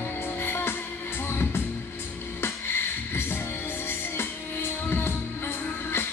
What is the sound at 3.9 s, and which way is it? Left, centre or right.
Music, left.